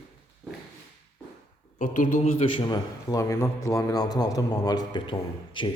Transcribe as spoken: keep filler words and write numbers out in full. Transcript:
Bax, durduğumuz döşəmə laminat, laminatın altı monolit betondur. Keyfiyyətli.